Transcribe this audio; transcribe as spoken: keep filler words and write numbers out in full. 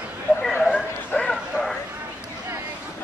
Okay, riders, race start.